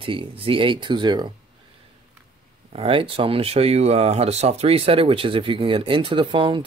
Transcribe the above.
Z820. Alright, so I'm going to show you how to soft reset it, which is if you can get into the phone.